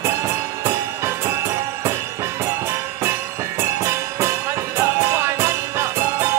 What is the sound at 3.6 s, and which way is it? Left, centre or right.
Music, right.